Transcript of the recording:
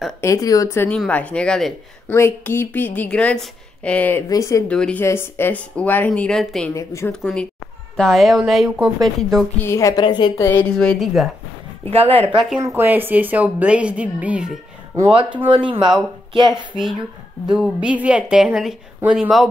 Entre outros animais, né, galera? Uma equipe de grandes vencedores o Haras Niran tem, né? Junto com o Nitael, né? E o competidor que representa eles, o Edgar. E galera, pra quem não conhece, esse é o Blaze de Beaver, um ótimo animal que é filho do Beaver Eternally, um animal.